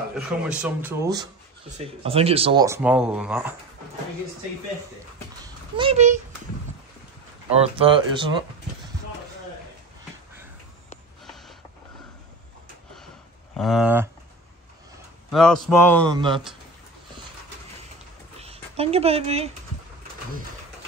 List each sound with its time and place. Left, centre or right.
0.5 s speech: centre
5.8 s speech: centre
7.4 s speech: centre
13.6 s speech: centre
15.3 s speech: centre
16.2 s speech: centre
18.4 s speech: centre